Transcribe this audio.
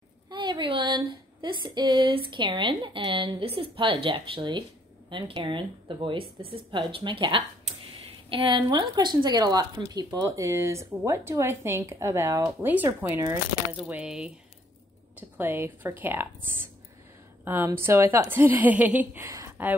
Hi everyone, this is Karen, and this is Pudge actually. I'm Karen, the voice. This is Pudge, my cat. And one of the questions I get a lot from people is, what do I think about laser pointers as a way to play for cats? So I thought today I